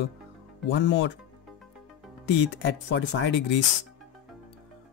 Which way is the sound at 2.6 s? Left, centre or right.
Left.